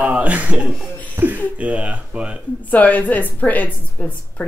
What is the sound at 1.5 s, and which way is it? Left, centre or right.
Speech, right.